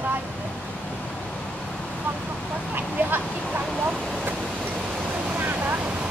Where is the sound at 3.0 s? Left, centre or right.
Right.